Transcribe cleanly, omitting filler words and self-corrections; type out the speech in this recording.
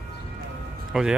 Oh, yeah.